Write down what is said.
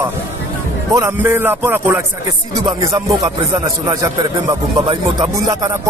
Mpo na mbela, mpo na kolakisa ke Sud-Ubangi eza mboka président national Jean Pierre Bemba Gomba Baimoto abundaka na.